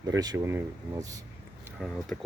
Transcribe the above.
До речі, вони у нас такого.